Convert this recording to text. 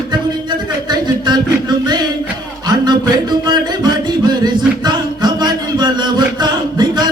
കുനിഞ്ഞത് കട്ടയിട്ടാൽ പിന്നുന്നേ അണ്ണ പെടുമടെ വടി വരെ സുത്താം കമാനിൽ വളവത്താം.